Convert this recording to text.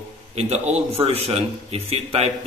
In the old version, if you type